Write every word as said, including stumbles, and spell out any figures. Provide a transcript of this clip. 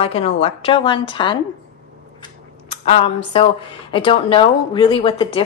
Like an Electra one ten. Um, so I don't know really what the difference.